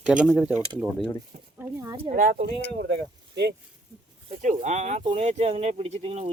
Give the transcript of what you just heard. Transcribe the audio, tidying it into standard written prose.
കിളന്ന് കയറി ചവിട്ടല്ലോ ഓടി. എടാ, ആ തുണി ഇങ്ങനെ കൊടുത്തേക്കാം. വെച്ചു ആ തുണി വെച്ച് അതിനെ പിടിച്ചിട്ട് ഇങ്ങനെ.